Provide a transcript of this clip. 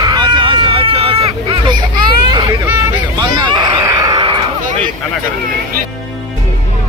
अच्छा अच्छा अच्छा अच्छा, उसको ले जाओ, ले जाओ, बाद में आ जाओ।